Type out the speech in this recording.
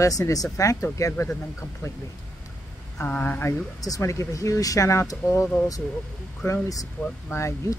Lessen its effect or get rid of them completely. I just want to give a huge shout out to all those who currently support my YouTube.